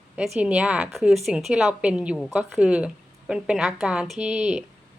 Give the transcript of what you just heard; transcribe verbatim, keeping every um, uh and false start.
และทีเนี้ยคือสิ่งที่เราเป็นอยู่ก็คือมันเป็นอาการที่